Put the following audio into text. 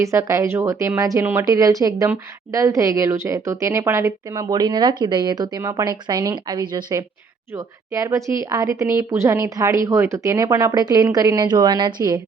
શકાય. જુઓ, તેમાં જેનું મટીરિયલ છે એકદમ ડલ થઈ ગયેલું છે, તો તેને પણ આ રીતે તેમાં બોળીને રાખી દઈએ તો તેમાં પણ એક શાઇનિંગ આવી જશે. જુઓ, ત્યાર પછી આ રીતની પૂજાની થાળી હોય તો તેને પણ આપણે ક્લીન કરીને જોવાના છીએ.